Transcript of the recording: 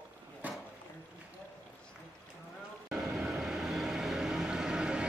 Yeah, like.